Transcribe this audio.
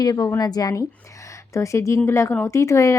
ফিরে পাবো না জানি। তো সেই দিনগুলো এখন অতীত হয়ে।